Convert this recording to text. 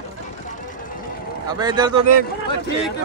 अबे इधर तो देख। ठीक।